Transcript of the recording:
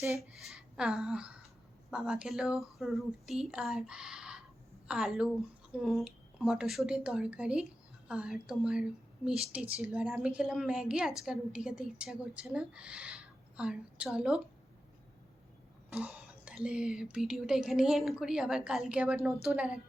বাবা খেলো রুটি আর আলু মটরশুঁটির তরকারি আর তোমার মিষ্টি ছিল, আর আমি খেলাম ম্যাগি। আজকে আর রুটি খেতে ইচ্ছা করছে না। আর চলো তাহলে ভিডিওটা এখানেই এন্ড করি, আবার কালকে আবার নতুন আর।